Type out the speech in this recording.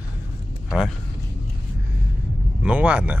А? Ну ладно.